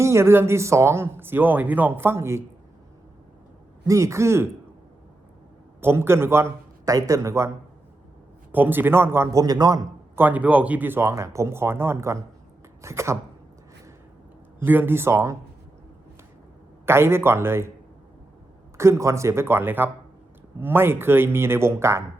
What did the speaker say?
มีเรื่องที่สองสิเว้าให้พี่น้องฟังอีก นี่คือ ผมเกริ่นไว้ก่อน ไตเติ้ลไว้ก่อน ผมสิไปนอนก่อน ผมอยากนอน ก่อนจะไปเว้าคลิปที่สองน่ะ ผมขอนอนก่อนนะครับ เรื่องที่สอง ไกด์ไว้ก่อนเลย ขึ้นคอนเซปต์ไว้ก่อนเลยครับ ไม่เคยมีในวงการ